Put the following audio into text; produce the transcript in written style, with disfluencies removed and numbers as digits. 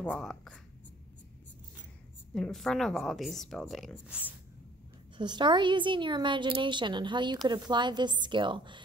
Walk in front of all these buildings. So start using your imagination on how you could apply this skill.